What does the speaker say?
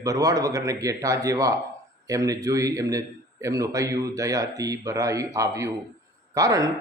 ભરવાડ વગરના ઘેટા જેવા એમને જોઈ એમનું હૈયું દયાથી ભરાઈ આવ્યું, કારણ.